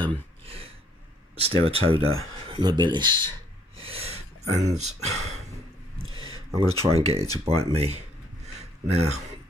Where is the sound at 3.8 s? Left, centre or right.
Right.